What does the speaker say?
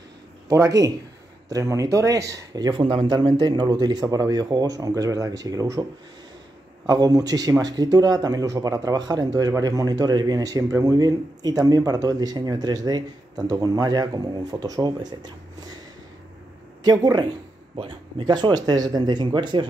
Por aquí, tres monitores, que yo fundamentalmente no lo utilizo para videojuegos, aunque es verdad que sí que lo uso. Hago muchísima escritura, también lo uso para trabajar, entonces varios monitores viene siempre muy bien, y también para todo el diseño de 3D, tanto con Maya como con Photoshop, etcétera. ¿Qué ocurre? Bueno, en mi caso este es 75 Hz.